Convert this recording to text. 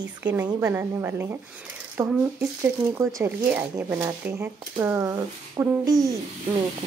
Piece के नहीं बनाने वाले हैं। तो हम इस चटनी को चलिए आइए बनाते हैं कुंडी में।